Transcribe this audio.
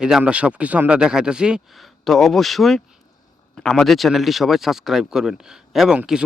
এই যে আমরা সব কিছু আমরা দেখাইতেছি। তো অবশ্যই আমাদের চ্যানেলটি সবাই সাবস্ক্রাইব করবেন এবং কিছু।